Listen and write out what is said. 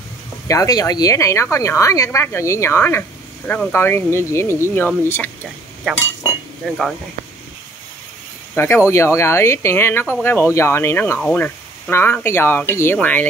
Trời, cái giò dĩa này nó có nhỏ nha các bác, giò dĩa nhỏ nè. Nó còn coi hình như dĩa này dĩa nhôm dĩa sắt trời trong. Để coi coi. Rồi cái bộ giò GX này ha, nó có cái bộ giò này nó ngộ nè. Nó cái giò cái dĩa ngoài là.